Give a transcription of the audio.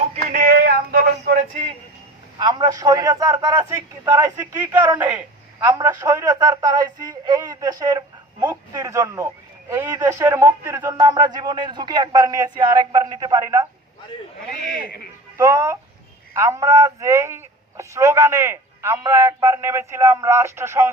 ঝুঁকি নিয়ে আন্দোলন করেছি। আমরা স্বৈরাচার তাড়াইছি কি কারণে? আমরা স্বৈরাচার তাড়াইছি এই দেশের মুক্তির জন্য। এই দেশের মুক্তির জন্য আমরা জীবনের ঝুঁকি একবার নিয়েছি, আর একবার নিতে পারি না। তো আমরা যেই স্লোগানে আমরা একবার নেমেছিলাম রাষ্ট্র।